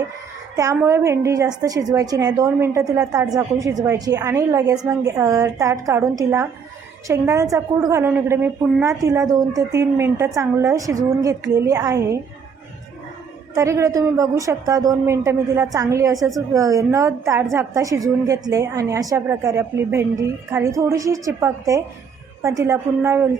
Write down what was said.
त्यामुळे भेंडी जास्त शिजवायची नाही. 2 मिनटं तिला ताट झाकून शिजवायची आणि लगेच मग ताट काढून तिला शेंगदाण्याचा कूट घालून इकडे मी पुन्हा तिला 2 ते 3 मिनटं चांगलं शिजवून घेतलेली आहे. तर इकडे तुम्ही बघू शकता, 2 मिनटं मी तिला चांगली असंच न ताट झाकता शिजवून घेतले आणि अशा प्रकारे आपली भेंडी खाली थोडीशी चिपकते, पण तिला पुन्हा.